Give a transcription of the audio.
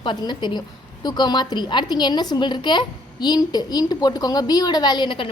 பார்த்தீங்கன்னா தெரியும், 2, 3. அடுத்து இங்கே என்ன சிம்பிள் இருக்குது? இன்ட்டு. இன்ட்டு போட்டுக்கோங்க. பியோட வேல்யூ என்ன?